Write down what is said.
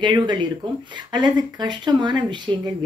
நிகழ்வுகள் இருக்கும், அல்லது கஷ்டமான விஷயங்கள்.